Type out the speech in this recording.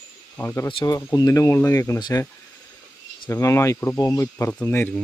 ആൾക്കാർ പക്ഷേ കുന്നിന്റെ മുകളിൽ നിന്ന് കേൾക്കുന്നത്. പക്ഷേ ചിലപ്പോൾ നമ്മൾ ആയിക്കൂടെ പോകുമ്പോൾ ഇപ്പുറത്തുനിന്നായിരിക്കും.